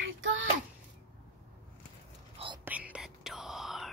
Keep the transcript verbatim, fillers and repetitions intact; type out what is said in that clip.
My God. Open the door.